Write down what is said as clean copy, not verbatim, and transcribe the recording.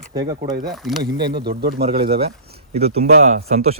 ತೇಗ ಕೂಡ ಇದೆ. ಇನ್ನು ಹಿಂದೆ ಇನ್ನೂ ದೊಡ್ಡ ದೊಡ್ಡ ಮರಗಳಿದಾವೆ. ಇದು ತುಂಬಾ ಸಂತೋಷ.